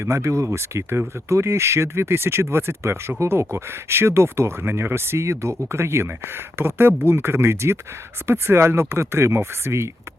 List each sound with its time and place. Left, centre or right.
0.0 s speech: right